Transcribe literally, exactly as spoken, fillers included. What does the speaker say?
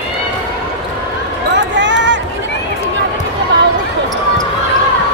Boge! Tapusin niyo agad yung trabaho ko.